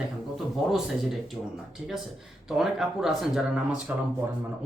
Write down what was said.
দেখেন কত বড় সাইজের একটি ওড়না, ঠিক আছে? তো অনেক আপুর আছেন যারা নামাজ কালাম পড়েন, মানে।